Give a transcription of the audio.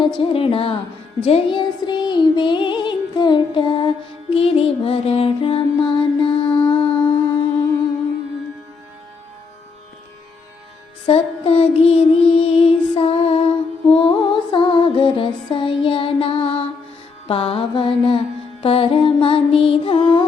చరణ జయ శ్రీ వెంకట గిరివర రమణ. సప్తగిరీసా ఓ సాగర శయనా పావన పరమనిధాన.